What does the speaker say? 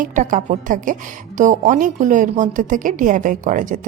অনেকটা কাপড় থাকে, তো অনেকগুলো এর মধ্যে থেকে ডিআইওয়াই করা যেতে।